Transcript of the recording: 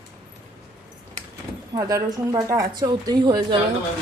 আদা রসুন বাটা আছে, ওতেই হয়ে যাবে।